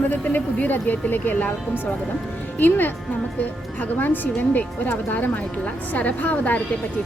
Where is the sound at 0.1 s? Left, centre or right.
Left.